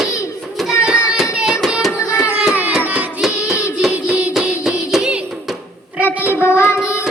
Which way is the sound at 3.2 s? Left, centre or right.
Centre.